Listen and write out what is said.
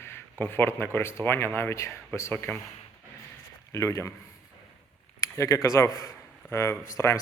Комфортне користування навіть високим людям. Як я казав, стараємося.